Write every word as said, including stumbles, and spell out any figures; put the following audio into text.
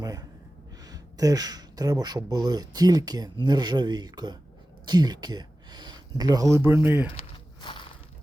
Теж треба, щоб були тільки нержавійка. Тільки для глибини.